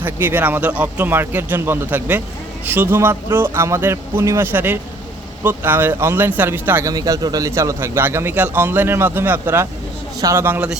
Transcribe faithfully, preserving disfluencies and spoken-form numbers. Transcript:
থাকবে, ইভেন আমাদের opto market zone বন্ধ থাকবে। শুধুমাত্র আমাদের পূর্ণিমা শাড়ির অনলাইন সার্ভিসটা আগামীকাল টোটালি চালু থাকবে। আগামীকাল অনলাইনের মাধ্যমে আপনারা সারা বাংলাদেশ।